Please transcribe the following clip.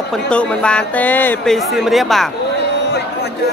ពិន្ទុមិនបានទេពីសៀមរាបបាទ។